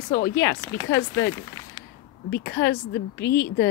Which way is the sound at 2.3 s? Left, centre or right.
Left.